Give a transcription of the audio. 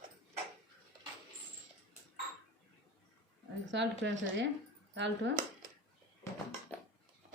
అది salt friends, అది salt.